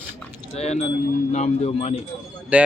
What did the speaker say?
Dayanand Namdev Mane.